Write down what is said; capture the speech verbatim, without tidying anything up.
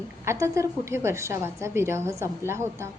आता तर कुठे वर्षावाचा विरह संपला होता.